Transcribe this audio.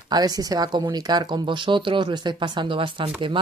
A ver si se va a comunicar con vosotros, lo estáis pasando bastante mal.